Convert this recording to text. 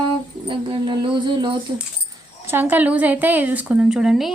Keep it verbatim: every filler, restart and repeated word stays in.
దగ్గర లూజు లోతు చంక లూజ్ అయితే చూసుకుందాం చూడండి.